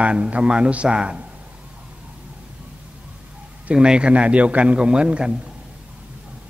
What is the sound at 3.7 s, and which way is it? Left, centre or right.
A man's voice, centre.